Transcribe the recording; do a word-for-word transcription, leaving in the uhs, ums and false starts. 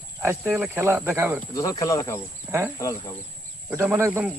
আসতে গেলে খেলা দেখাবে। দোসর খেলা দেখাবো। হ্যাঁ, খেলা দেখাবো। ওটা মানে একদম।